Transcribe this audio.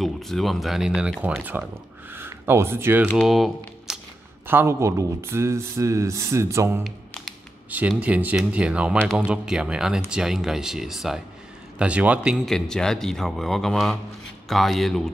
汁，我毋知影恁按呢看会出来无？那我是觉得说，它如果卤汁是适中，咸甜咸甜哦，莫讲足咸的，按呢食应该是会使。但是我顶见食彼猪头皮，我感觉加伊的卤。